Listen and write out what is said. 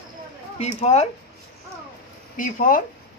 P for, P for.